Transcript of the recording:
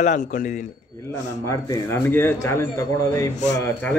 ಅಂದ್ಕೊಂಡಿದ್ದೀನಿ. ಇಲ್ಲ, ನಾನು ಮಾಡ್ತೀನಿ. ನನಗೆ ಚಾಲೆಂಜ್ ತಗೊಳೋದೇ ಚಾಲೆಂಜ್.